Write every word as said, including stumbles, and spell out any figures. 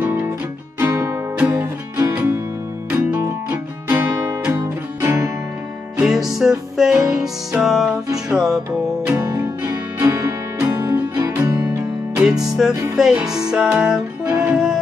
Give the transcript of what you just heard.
Here's the face of trouble. It's the face I wear.